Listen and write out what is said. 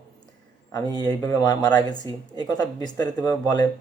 আমি এইভাবে মারা গেছি, এই কথা বিস্তারিতভাবে বলে।